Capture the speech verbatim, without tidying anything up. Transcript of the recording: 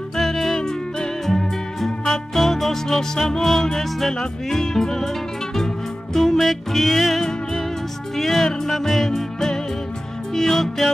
Diferente a todos los amores de la vida. Tú me quieres tiernamente, yo te